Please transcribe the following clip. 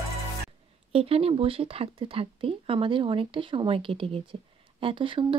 এখানে বসে থাকতে থাকতে আমাদের অনেকটা সময় কেটে গেছে। এত সুন্দর।